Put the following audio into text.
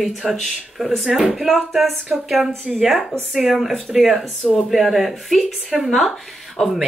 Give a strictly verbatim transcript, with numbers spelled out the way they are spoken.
Retouch på det sen. Pilates klockan tio och sen efter det så blir det fix hemma av mig.